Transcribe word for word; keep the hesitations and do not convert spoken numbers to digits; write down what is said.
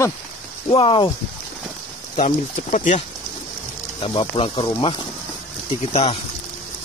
Wow, kita ambil cepat ya. Kita bawa pulang ke rumah. Nanti kita.